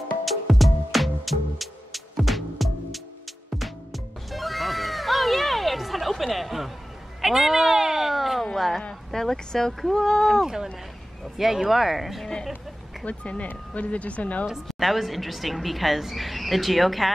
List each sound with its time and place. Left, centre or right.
0.2 s music: centre
7.2 s a sound: centre
9.1 s speech: centre
10.4 s a woman's voice: centre
13.0 s speech: left
14.4 s a woman's voice: centre